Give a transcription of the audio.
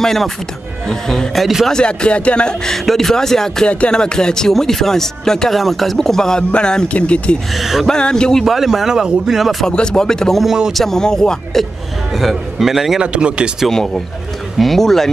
Mai na mafuta. Différence ya créateur na, donc différence ya créateur na bacréature, au moins différence. Donc kaka ya makasi, bokompara bana na mike mike te. Bana na mike kuyi balemba na barobine na bafabrikas, baobeta bango bongo, tia mama roi. Mais nalingi natuna question moko, mbula.